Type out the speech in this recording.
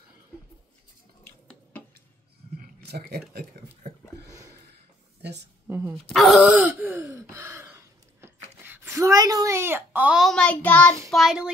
Sorry, I look over this. Mm-hmm. Finally! Oh my god, finally.